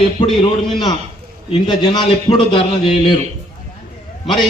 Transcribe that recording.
ఎప్పుడు ఈ రోడ్డు మీద ఇంత జనాలు ఎప్పుడు ధర్నా చేయలేరు. మరి.